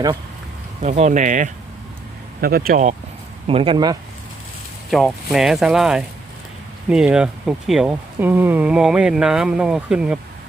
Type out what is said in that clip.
เนาะ แล้วก็แหน แล้วก็จอกเหมือนกันไหม จอกแหนสาหร่าย นี่เหรอเขียวๆมองไม่เห็นน้ำมันต้องเอาขึ้นครับ